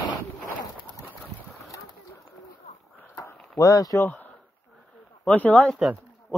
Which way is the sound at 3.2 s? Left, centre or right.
Left.